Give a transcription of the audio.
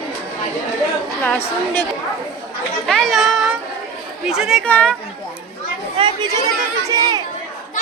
Classroom देखो. Hello, पीछे देखो, ए, पीछे देखो, पीछे.